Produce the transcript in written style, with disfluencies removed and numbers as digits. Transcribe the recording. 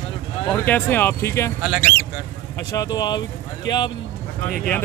और कैसे हैं आप? ठीक हैं? अल्लाह का शुक्र। अच्छा, तो आप क्या लेके आए?